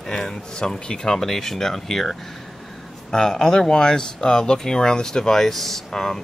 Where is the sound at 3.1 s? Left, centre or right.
Centre.